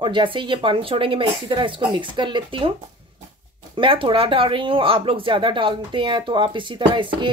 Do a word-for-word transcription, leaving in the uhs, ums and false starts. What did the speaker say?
और जैसे ही ये पानी छोड़ेंगे मैं इसी तरह इसको मिक्स कर लेती हूँ। मैं थोड़ा डाल रही हूँ, आप लोग ज़्यादा डालते हैं तो आप इसी तरह इसके।